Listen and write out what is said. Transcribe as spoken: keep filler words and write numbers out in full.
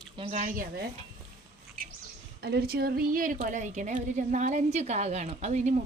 ഞാൻ കാണിക്കാവേ. അതിലൊരു ചെറിയൊരു കൊല നിൽക്കണേ, ഒരു നാലഞ്ച് കാ കാണും. അത് ഇനി.